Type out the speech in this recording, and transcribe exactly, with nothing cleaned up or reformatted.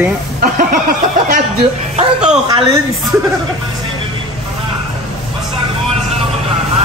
Ano to? College?